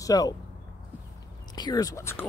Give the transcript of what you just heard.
So here's what's going